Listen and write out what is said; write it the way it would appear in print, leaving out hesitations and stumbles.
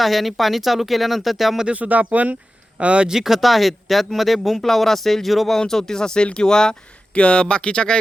आहे आणि पाणी चालू केल्यानंतर त्यामध्ये सुद्धा आपण जी खतं आहेत त्यामध्ये बूम फ्लावर असेल, 05234 असेल किंवा बाकीच्या काही.